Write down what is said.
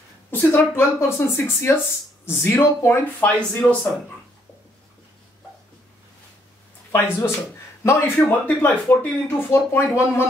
उसी तरह 12% 6 years 0.507. 507. Now if you multiply 14 into 4.11.